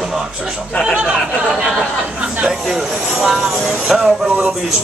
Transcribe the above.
Equinox or something. Thank you. Wow. Now, but a little beach.